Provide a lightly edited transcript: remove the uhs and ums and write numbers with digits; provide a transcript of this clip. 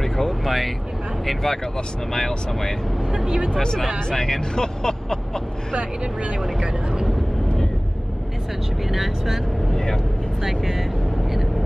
Do you call it? My invite got lost in the mail somewhere. You were talking That's what I'm saying. But you didn't really want to go to that one. Yeah. This one should be a nice one. Yeah. It's like an